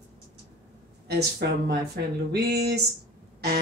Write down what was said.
It's from my friend Louise.